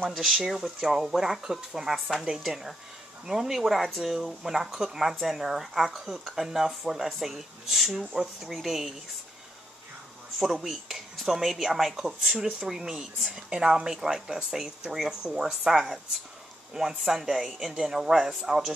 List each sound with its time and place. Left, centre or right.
0.1 s speech: centre
10.4 s speech: centre